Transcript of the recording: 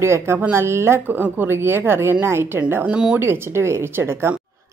വെക്കാം. അപ്പോൾ നല്ല കുറുകിയ കറി തന്നെ ആയിട്ടുണ്ട്. ഒന്ന് മൂടി വെച്ചിട്ട് വേവിച്ചെടുക്കാം.